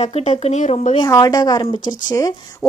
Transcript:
டக்கு டக்குன்னே ரொம்பவே ஹார்டாக ஆரம்பிச்சிருச்சு.